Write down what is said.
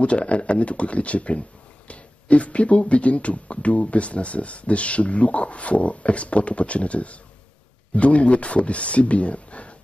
Which I need to quickly chip in. If people begin to do businesses, they should look for export opportunities. Don't wait for the CBN.